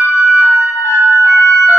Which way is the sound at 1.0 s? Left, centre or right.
Right.